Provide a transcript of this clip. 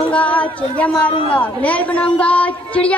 चिड़िया मारूंगा, गुलेल बनाऊंगा, चिड़िया।